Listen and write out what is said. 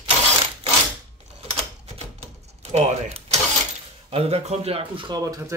Oh, ne. Also da kommt der Akkuschrauber tatsächlich.